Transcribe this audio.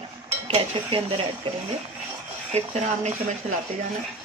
Ketchup के अंदर add करेंगे। इस तरह आपने चम्मच चलाते जाना।